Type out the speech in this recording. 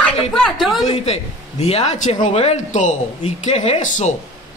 Y tú dijiste, DH, Roberto, ¿y qué es eso?